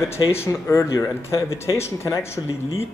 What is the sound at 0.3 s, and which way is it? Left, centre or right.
Speech, left.